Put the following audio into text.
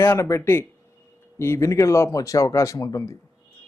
బట్టి ఈ వినికిడి లోపం వచ్చే అవకాశం ఉంటుంది.